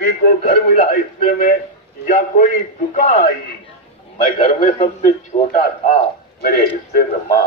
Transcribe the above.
को घर मिला हिस्से में या कोई दुकान आई। मैं घर में सबसे छोटा था, मेरे हिस्से में माँ।